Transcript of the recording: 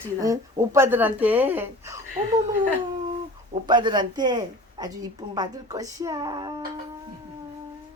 응? 오빠들한테 어머머 오빠들한테 아주 이쁨 받을 것이야.